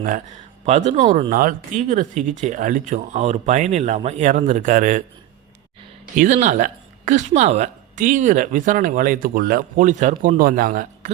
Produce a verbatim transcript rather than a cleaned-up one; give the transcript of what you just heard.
பதினோரு நாள் தீவிர சிகிச்சை அளித்தும் அவர் பயனில்லாமல் இறந்துருக்காரு. இதனால் கிறிஸ்மாவை தீவிர விசாரணை வளையத்துக்குள்ளே போலீஸார் கொண்டு வந்தாங்க.